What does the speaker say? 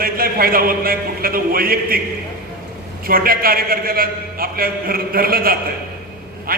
फायदा होत नाही, कुठल्या तर वैयक्तिक छोट्या कार्यकर्त्याला आपल्या घर धरलं जात आहे.